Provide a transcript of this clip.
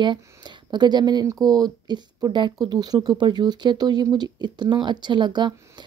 है, मगर जब मैंने इनको इस प्रोडक्ट को दूसरों के ऊपर यूज़ किया तो ये मुझे इतना अच्छा लगा।